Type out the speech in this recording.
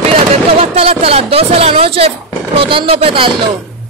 Mira, esto va a estar hasta las 12 de la noche explotando petardos.